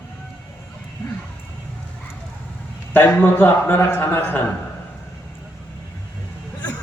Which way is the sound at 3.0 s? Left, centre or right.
Left.